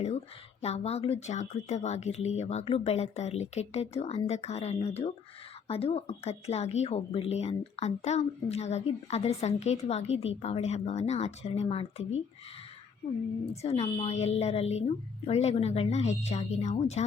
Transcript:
ಯಾವಾಗಲೂ ಜಾಗೃತವಾಗಿರಲಿ, ಯಾವಾಗಲೂ ಬೆಳಗ್ತಾ ಇರಲಿ, ಕೆಟ್ಟದ್ದು ಅಂಧಕಾರ ಅನ್ನೋದು ಅದು ಕತ್ತಲಾಗಿ ಹೋಗಿಬಿಡ್ಲಿ ಅಂತ. ಹಾಗಾಗಿ ಅದರ ಸಂಕೇತವಾಗಿ ದೀಪಾವಳಿ ಹಬ್ಬವನ್ನು ಆಚರಣೆ ಮಾಡ್ತೀವಿ. ಸೊ ನಮ್ಮ ಎಲ್ಲರಲ್ಲಿಯೂ ಒಳ್ಳೆಯ ಗುಣಗಳನ್ನ ಹೆಚ್ಚಾಗಿ ನಾವು.